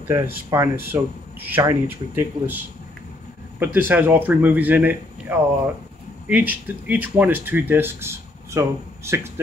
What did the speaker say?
The spine is so shiny, it's ridiculous. But this has all three movies in it. Each one is 2 discs, so 6.